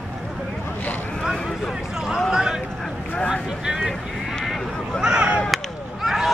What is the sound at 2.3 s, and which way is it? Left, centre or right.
Speech, centre.